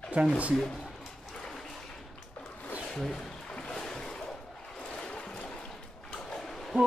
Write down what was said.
Kind of see it. Straight.